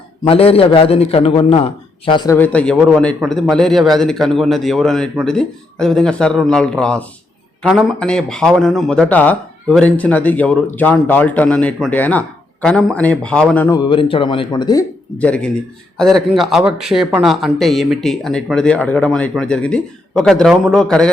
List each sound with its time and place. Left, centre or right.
0.3 s a man's voice: left; by 21.1 s centre